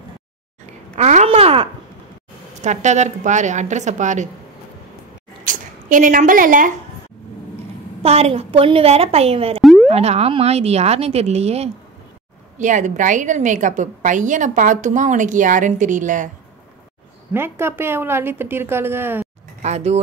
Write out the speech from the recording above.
ஆமா. கரெக்டாக தான் இருக்கு பாரு, அட்ரஸை பாரு. என்னை நம்பலல்ல? பாருங்க, பொண்ணு வேற பையன் வேற. அட ஆமாம், இது யாருன்னே தெரியலையே. ஏ, அது பிரைடல் மேக்கப்பு. பையனை பார்த்துமா உனக்கு யாருன்னு தெரியல? மேக்கப்பே எவ்வளோ அள்ளி தட்டியிருக்காளுக. அது.